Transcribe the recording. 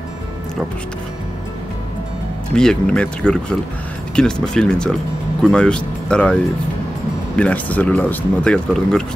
Vapustav. 50 meetri kõrgusel. Kindlasti ma filmin seal, kui ma just ära ei minesta seal üleval, sest ma tegelikult kardan kõrgust.